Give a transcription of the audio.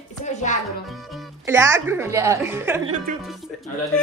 Esse é meu de agro. Ele é agro? Ele é agro. Meu Deus do céu.